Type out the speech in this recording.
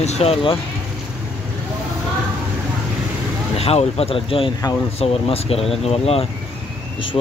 إن شاء الله نحاول الفترة الجاية نحاول نصور مسكرة، لأنه والله.